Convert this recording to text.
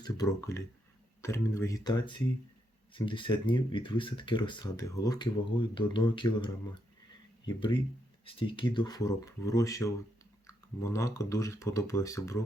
Брокколі. Термін вегетації 70 днів від висадки розсади. Головки вагою до 1 кг. Гібрид стійкий до хвороб. Вирощував Монако, дуже сподобалося брокколі.